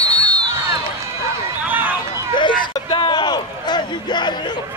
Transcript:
Down. Hey, you got him.